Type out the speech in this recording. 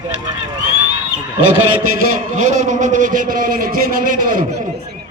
ఒకరైతే మూడో బహుమతి విజేత రావాలని జి నల్రెడ్డి గారు.